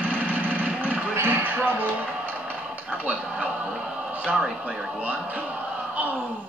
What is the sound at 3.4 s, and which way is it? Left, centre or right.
Music, centre.